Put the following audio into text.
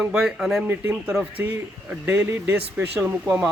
ભાઈ અને એમની ટીમ તરફથી daily day special મૂકવામાં.